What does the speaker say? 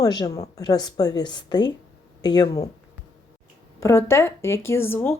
Можемо розповісти йому про те, які звуки.